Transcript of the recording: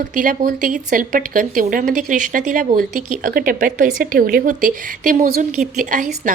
मग तिला बोलते की चल पटकन. तेवढ्यामध्ये कृष्णा तिला बोलते की अगं, डब्यात पैसे ठेवले होते, ते मोजून घेतले आहेस ना?